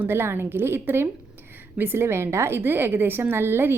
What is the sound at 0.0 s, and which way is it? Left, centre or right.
A woman's voice, right.